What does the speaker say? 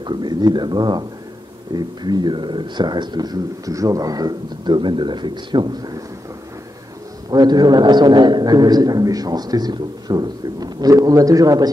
Comédie d'abord, et puis ça reste toujours dans le domaine de l'affection. Vous savez, c'est pas... On a toujours l'impression La véritable méchanceté, c'est autre chose. On a toujours l'impression.